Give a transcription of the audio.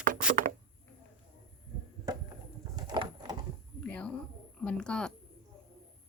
เดี๋ยวมันก็